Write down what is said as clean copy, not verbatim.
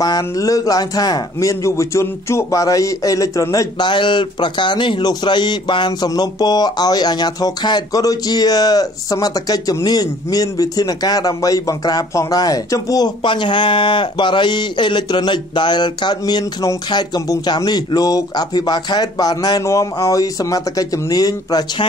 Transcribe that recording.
បានលើកឡើងថា មានយុវជនជក់បារីអេឡិចត្រូនិក ដែលប្រការនេះលោកស្រីបានសំណូមពរឲ្យអាជ្ញាធរខេត្តក៏ដូចជាសមត្ថកិច្ចជំនាញមានវិធានការដើម្បីបង្ក្រាបផងដែរ។ ចំពោះបញ្ហាបារីអេឡិចត្រូនិកដែលកើតមានក្នុងខេត្តកំពង់ចាមនេះ លោកអភិបាលខេត្តបានណែនាំឲ្យសមត្ថកិច្ចជំនាញប្រឆា